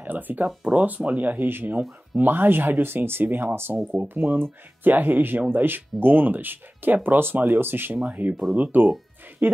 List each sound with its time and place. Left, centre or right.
0.0 s speech: right